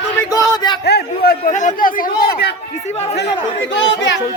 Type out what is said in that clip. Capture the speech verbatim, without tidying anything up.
তুমি go back, তুমি go back, তুমি go back.